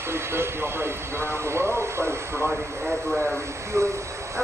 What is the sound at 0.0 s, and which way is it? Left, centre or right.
Vehicle, right.